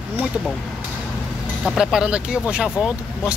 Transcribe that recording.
Muito bom. Tá preparando aqui, eu vou já volto, mostro.